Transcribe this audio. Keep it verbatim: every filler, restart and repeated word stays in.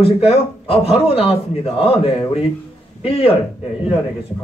보실까요? 아, 바로 나왔습니다. 네, 우리 일 열, 네, 일 열에 계신.